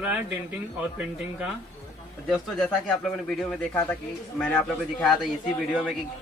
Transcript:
रहा है डेंटिंग और पेंटिंग का। दोस्तों जैसा कि आप लोगों ने वीडियो में देखा था कि मैंने आप लोगों को दिखाया था इसी वीडियो में कि।